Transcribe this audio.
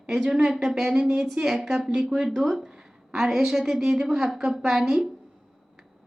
এই জন্য একটা প্যানে নিয়েছি 1 কাপ লিকুইড দুধ, আর এর সাথে দিয়ে দেবো হাফ কাপ পানি।